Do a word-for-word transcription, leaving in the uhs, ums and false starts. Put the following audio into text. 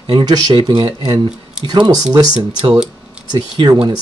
And you're just shaping it, and you can almost listen till it, to hear when it's